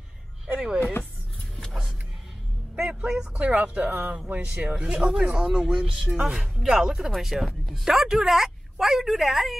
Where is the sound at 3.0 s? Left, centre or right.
Right.